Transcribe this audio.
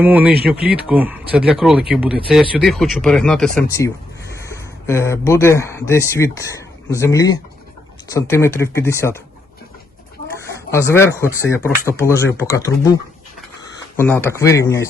Нижню клітку, це для кроликів буде. Це я сюди хочу перегнати самців. Буде десь від землі сантиметрів 50. А зверху це я просто положив поки трубу. Вона так вирівняється.